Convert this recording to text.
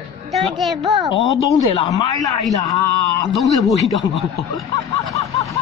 30 ဘို့။ အော် 30 လား၊ မိုက်လိုက်လား၊ 30 ဖိုးကြီးတောင်းပါပေါ့။